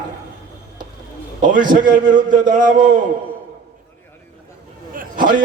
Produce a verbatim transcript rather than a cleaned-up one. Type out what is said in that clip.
অভিষেকের বিরুদ্ধে দাঁড়াবো। হারিয়ে।